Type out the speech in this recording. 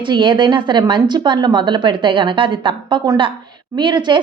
ఏదైనా సరే మంచి పనులు మొదలు పెడితే కనుక అది తప్పకుండా మీరు చేసే.